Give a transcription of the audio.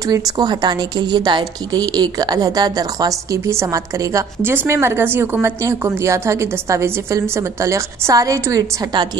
Tweets को हटाने के लिए दायर की गई एक अलहदा दरख्वास्त की भी समाअत करेगा, जिसमें मरकजी हुकूमत ने हुक्म दिया था कि दस्तावेजी फिल्म से मुतल्लिक सारे ट्वीट्स हटा दिए।